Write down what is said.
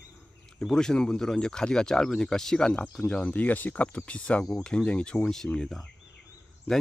모르시는 분들은 이제 가지가 짧으니까 씨가 나쁜 줄 아는데 이게 씨값도 비싸고 굉장히 좋은 씨입니다.